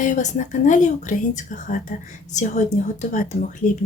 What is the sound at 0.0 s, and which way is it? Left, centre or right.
A woman's voice, left.